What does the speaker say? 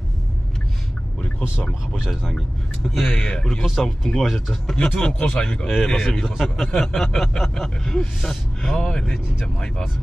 우리 코스 한번 가보셔야죠, 사장님. 예. 우리 코스 한번 궁금하셨죠? 유튜브 코스 아닙니까? 예, 맞습니다. 이 코스가. 아, 네, 진짜 많이 봤습니다.